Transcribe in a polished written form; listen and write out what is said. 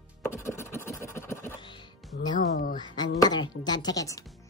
No, another dead ticket.